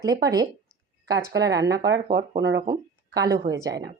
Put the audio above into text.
পারে কাঁচকলা রান্না করার পর কোনো রকম কালো হয়ে যায় না।